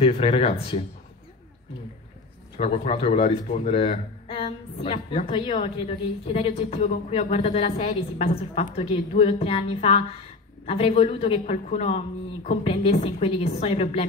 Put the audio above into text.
Fra i ragazzi. C'era qualcun altro che voleva rispondere? Sì, appunto, io credo che il criterio oggettivo con cui ho guardato la serie si basa sul fatto che 2 o 3 anni fa avrei voluto che qualcuno mi comprendesse in quelli che sono i problemi.